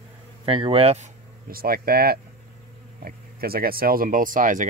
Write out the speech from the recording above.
Finger whiff, just like that. Because I got cells on both sides. I